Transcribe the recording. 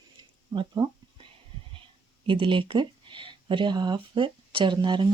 അപ്പോൾ ഇതിലേക്ക് ഒരു ഹാഫ് ചെറുനാരങ്ങ.